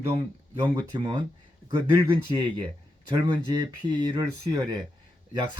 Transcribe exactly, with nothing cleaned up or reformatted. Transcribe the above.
공동 연구팀은 그 늙은 쥐에게 젊은 쥐의 피를 수혈해 약.